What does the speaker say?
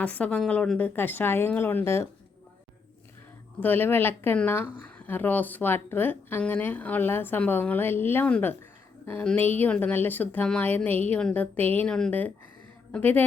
ആസവങ്ങളുണ്ട്, കഷായങ്ങളുണ്ട്, അതുപോലെ വിളക്കെണ്ണ, rose water, അങ്ങനെ ഉള്ള സംഭവങ്ങളും എല്ലാം ഉണ്ട്. നെയ്യുണ്ട്, നല്ല ശുദ്ധമായ നെയ്യുണ്ട്, തേനുണ്ട്. അപ്പോൾ ഇത്.